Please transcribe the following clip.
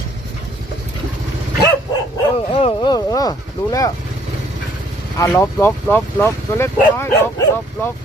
เออเออเออเออรู้แล้ว อ่ะหลบหลบหลบหลบตัวเล็กตัวน้อยหลบหลบหลบ